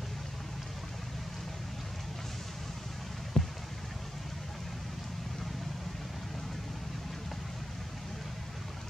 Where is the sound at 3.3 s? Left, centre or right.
Left.